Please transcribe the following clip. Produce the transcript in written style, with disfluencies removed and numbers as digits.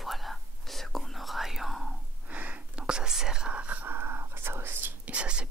Voilà ce qu'on aura eu en... Donc ça c'est rare, rare, ça aussi. Et ça c'est